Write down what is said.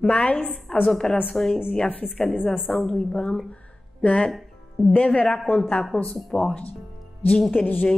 Mas as operações e a fiscalização do IBAMA, né, deverá contar com o suporte de inteligência.